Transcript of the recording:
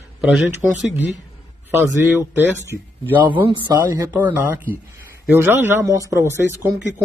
Para a gente conseguir fazer o teste de avançar e retornar aqui. Eu já já mostro para vocês como que